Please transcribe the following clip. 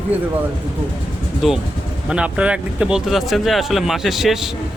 পেঁয়াজের বাজার একটু দম। দম। মানে আপনারা একদিক থেকে বলতে চাচ্ছেন যে আসলে মাসের শেষ।